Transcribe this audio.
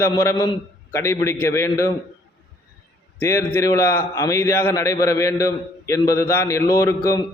முறையும் கடைபிடிக்க வேண்டும். தேர் திருவிழா அமைதியாக நடைபெற வேண்டும் என்பதுதான் எல்லோருக்கும்.